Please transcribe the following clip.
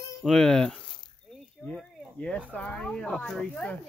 Look at that. Yeah, yes, I am, Teresa.